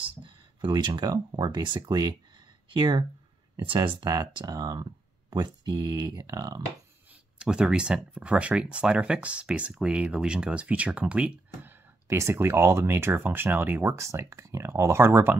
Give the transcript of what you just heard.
For the Legion Go, or basically here it says that with the recent refresh rate slider fix, basically the Legion Go is feature complete. Basically all the major functionality works, like, you know, all the hardware buttons.